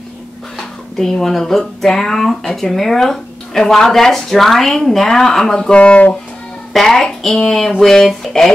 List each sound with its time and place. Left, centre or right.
0.6 s speech: centre
5.8 s speech: left
6.7 s speech: centre